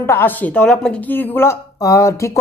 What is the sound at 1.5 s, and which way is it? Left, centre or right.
Speech, left.